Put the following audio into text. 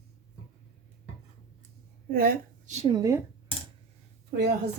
Ve şimdi buraya hazır.